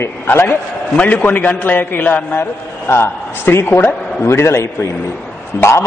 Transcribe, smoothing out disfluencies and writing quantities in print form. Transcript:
అలాగే మళ్ళీ కొన్ని గంటలు అయ్యాక ఇలా అన్నారు, ఆ స్త్రీ కూడా విడుదలైపోయింది. బాబా.